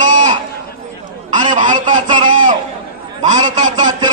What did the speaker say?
आणि भारताचं नाव, भारताचा.